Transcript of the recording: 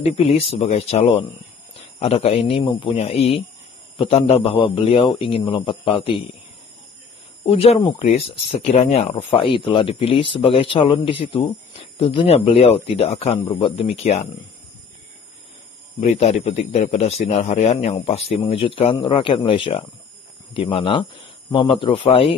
Dipilih sebagai calon. Adakah ini mempunyai petanda bahawa beliau ingin melompat parti? Ujar Mukhriz, sekiranya Rafai telah dipilih sebagai calon di situ, tentunya beliau tidak akan berbuat demikian. Berita dipetik daripada Sinar Harian yang pasti mengejutkan rakyat Malaysia, di mana Muhammad Rafai